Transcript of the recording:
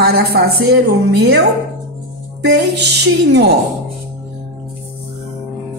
Para fazer o meu peixinho.